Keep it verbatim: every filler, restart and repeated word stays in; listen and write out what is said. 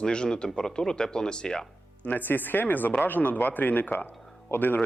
Знижену температуру теплоносія. На цій схемі зображено два трійника. Один.